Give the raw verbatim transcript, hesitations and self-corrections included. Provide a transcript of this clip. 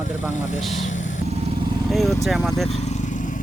আমাদের বাংলাদেশ। এই হচ্ছে আমাদের।